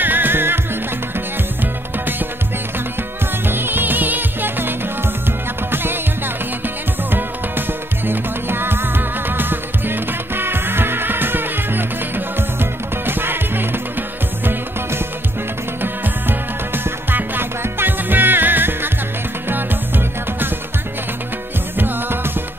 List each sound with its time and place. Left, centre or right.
0.0 s music: right
1.6 s music: right
3.4 s music: right
21.7 s music: right